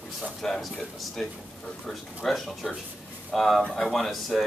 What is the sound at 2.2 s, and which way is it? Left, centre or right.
Speech, centre.